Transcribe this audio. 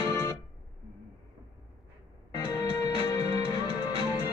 (no speech)